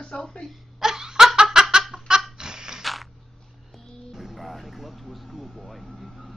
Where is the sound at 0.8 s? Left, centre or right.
Centre.